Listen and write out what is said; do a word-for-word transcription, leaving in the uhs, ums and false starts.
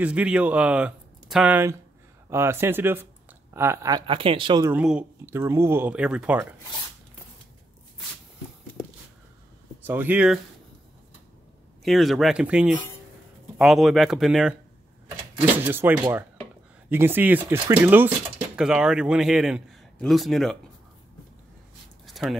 This video uh, time uh, sensitive. I, I, I can't show the removal the removal of every part. So here, here is a rack and pinion all the way back up in there. This is your sway bar. You can see it's, it's pretty loose because I already went ahead and loosened it up. Let's turn that.